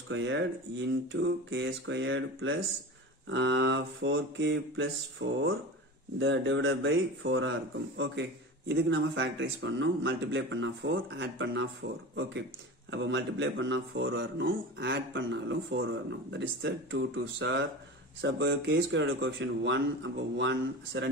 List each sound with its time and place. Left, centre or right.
0.1 s speech: right
12.9 s speech: right